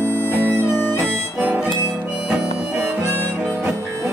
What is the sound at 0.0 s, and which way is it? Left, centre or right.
Music, right.